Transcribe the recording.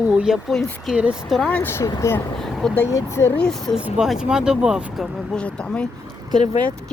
Японський ресторанчик, де подається рис з багатьма добавками. Боже, там і креветки.